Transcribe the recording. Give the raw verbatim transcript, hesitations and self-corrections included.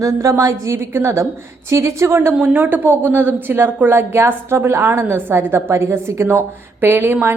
സ്വതന്ത്രമായി ജീവിക്കുന്നതും ചിരിച്ചുകൊണ്ട് മുന്നോട്ടു പോകുന്നതും ചിലർക്കുള്ള ഗ്യാസ് ട്രബിൾ ആണെന്ന് സരിത പരിഹസിക്കുന്നു. പേളി മാണി.